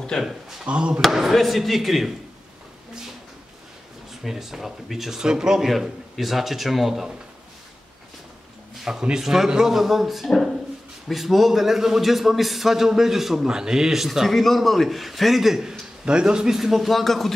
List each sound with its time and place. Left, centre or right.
0.2 s a man's voice: centre
0.7 s speech: right
1.0 s a man's voice: centre
4.1 s a man's voice: centre
8.9 s a man's voice: centre
16.1 s a man's voice: centre